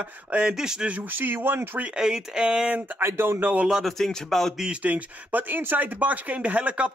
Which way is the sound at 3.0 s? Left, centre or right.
Right.